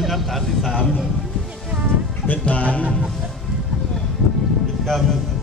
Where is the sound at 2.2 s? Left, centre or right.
Left.